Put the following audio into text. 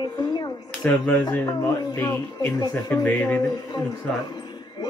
So Rosalina might be in the second movie, it looks like.